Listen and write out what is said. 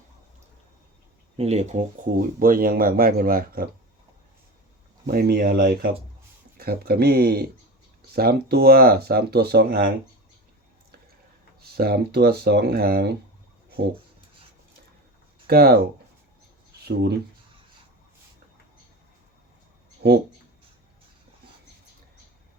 มีเลขหกคู่บ่ยังมากมายเพิ่นว่าครับ ไม่มีอะไรครับ ครับก็มีสามตัวสามตัวสองหาง สามตัวสองหาง 690 6